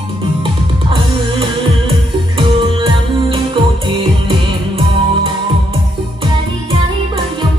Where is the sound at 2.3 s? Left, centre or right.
Centre.